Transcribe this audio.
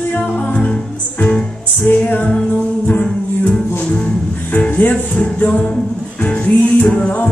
Your arms, say I'm the one you want. And if you don't, be alone.